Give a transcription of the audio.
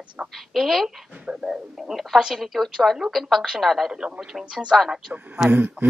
ነው። ይሄ facility ዎቹ አሉ፣ ግን functional አይደለም። Which means ህንፃ ናቸው ማለት ነው።